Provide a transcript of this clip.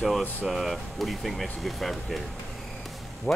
Tell us, what do you think makes a good fabricator? What?